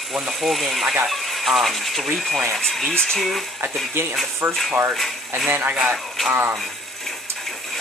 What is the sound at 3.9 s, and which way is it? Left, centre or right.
Speech, right.